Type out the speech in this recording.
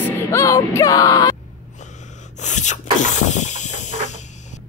Oh God!